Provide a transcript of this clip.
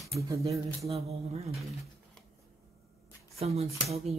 Because there is love all around you. Someone's tugging.